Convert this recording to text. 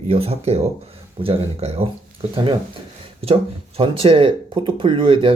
이어서 할게요. 모자라니까요. 그렇다면, 그죠? 전체 포트폴리오에 대한